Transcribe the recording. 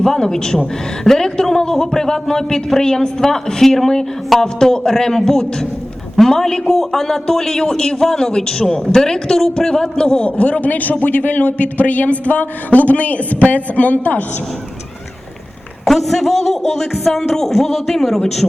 Івановичу, директору малого приватного підприємства фірми «Авторембуд». Маліку Анатолію Івановичу, директору приватного виробничо-будівельного підприємства «Лубни спецмонтаж». Коцеволу Олександру Володимировичу.